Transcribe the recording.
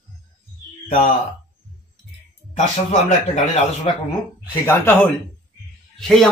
তা তার সাথে আমরা একটা গানের আলোচনা করবো। সেই গানটা হল সেই।